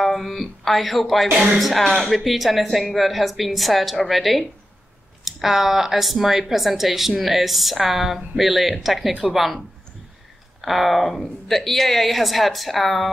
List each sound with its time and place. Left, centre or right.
0.0 s a woman's voice: centre
10.6 s speech: centre